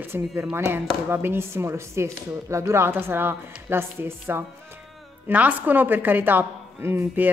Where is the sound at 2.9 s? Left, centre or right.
Right.